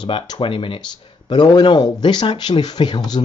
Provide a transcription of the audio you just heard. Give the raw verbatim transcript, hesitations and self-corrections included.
About twenty minutes. But all in all, this actually feels an